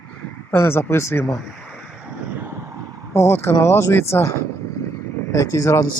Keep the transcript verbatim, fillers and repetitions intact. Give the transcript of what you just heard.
Та не записуємо. Погодка налажується, якісь градуси.